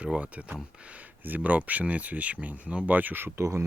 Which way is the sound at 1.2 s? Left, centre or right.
Right.